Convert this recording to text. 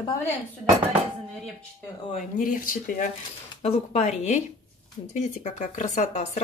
Добавляем сюда нарезанные репчатые, ой, не репчатые, а лук-порей. Вот видите, какая красота.